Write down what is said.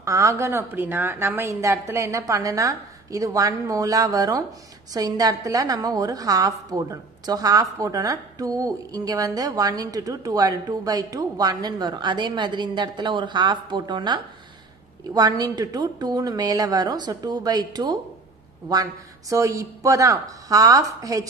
ஆகணும் அப்படின்னா நம்ம இந்த இடத்துல என்ன பண்ணுனா இது 1 மோலா வரும். ஸோ இந்த இடத்துல நம்ம ஒரு ஹாஃப் போடணும். ஸோ ஹாஃப் போட்டோம்னா 2, இங்கே வந்து 1 இன்ட்டு 2 2 ஆகிடும், 2 பை 2 1ன்னு வரும். அதே மாதிரி இந்த இடத்துல ஒரு ஹாஃப் போட்டோம்னா 1 இன்ட்டு 2 2ன்னு மேலே வரும். So 2 by 2 1. So இப்போதான் ஹாஃப் ஹெச்.